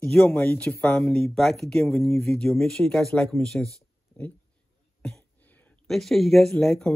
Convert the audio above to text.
Yo, my YouTube family, back again with a new video. Make sure you guys like, comment, share. Make sure you guys like, comment.